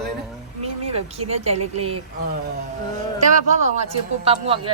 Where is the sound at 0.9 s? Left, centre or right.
Centre.